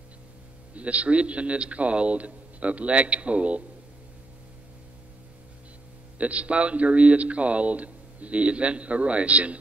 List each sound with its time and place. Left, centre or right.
0.7 s speech: right
6.1 s speech: right